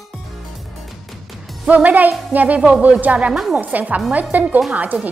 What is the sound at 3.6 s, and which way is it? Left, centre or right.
A woman's voice, right.